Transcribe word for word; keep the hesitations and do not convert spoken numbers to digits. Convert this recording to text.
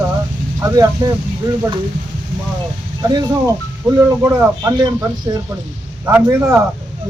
అవి అట్లే బీడుపడి మా కనీసం కూలీళ్ళు కూడా పని లేని పరిస్థితి ఏర్పడింది. దాని మీద.